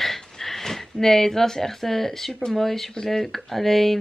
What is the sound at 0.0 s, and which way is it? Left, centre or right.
Speech, centre.